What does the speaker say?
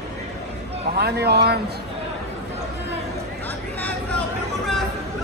Behind the arms.